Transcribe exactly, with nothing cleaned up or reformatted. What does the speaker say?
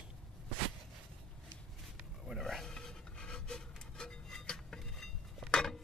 Whatever.